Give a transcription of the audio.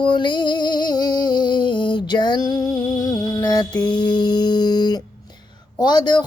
জান্নাতি।